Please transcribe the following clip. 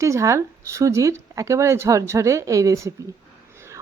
ঝাল সুজির একেবারে ঝরঝরে এই রেসিপি।